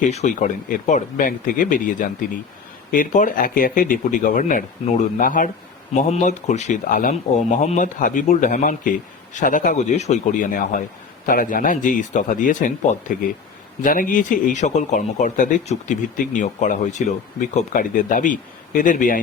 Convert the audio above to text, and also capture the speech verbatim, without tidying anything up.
সই করেন। এরপর ব্যাংক থেকে বেরিয়ে যান তিনি। এরপর একে একে ডেপুটি গভর্নর নুরুন নাহার, মোহাম্মদ খুরশিদ আলম ও মোহাম্মদ হাবিবুর রহমানকে সাদা কাগজে সই করিয়ে নেওয়া হয়। তারা জানান যে ইস্তফা দিয়েছেন পদ থেকে। জানা গিয়েছে, এই সকল কর্মকর্তাদের চুক্তিভিত্তিক নিয়োগ করা হয়েছিল। বিক্ষোভকারীদের দাবি, এদের বেআইনি।